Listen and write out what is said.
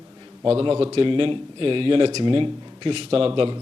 Madımak Oteli'nin yönetiminin Pir Sultan Abdal